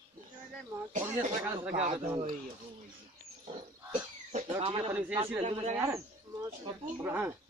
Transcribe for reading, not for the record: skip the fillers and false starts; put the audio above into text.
और ये सरकार। चलो ठीक है, पनीर से ऐसी रहने दो यार। हाँ।